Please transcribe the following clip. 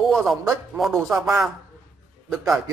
Dòng deck model Sava được cải tiến.